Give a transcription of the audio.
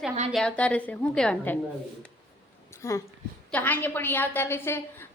હાંજે આવતા રહેશે. શું કહેવાનું થાય? હા, તો હાંજે પણ એ આવતા રહેશે.